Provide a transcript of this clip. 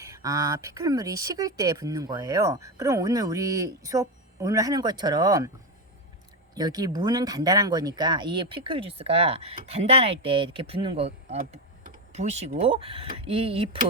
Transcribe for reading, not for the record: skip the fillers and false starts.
피클물이 식을 때 붓는 거예요. 그럼 오늘 우리 수업 오늘 하는 것처럼 여기 무는 단단한 거니까 이 피클 주스가 단단할 때 이렇게 붓는 거 부으시고 이 잎.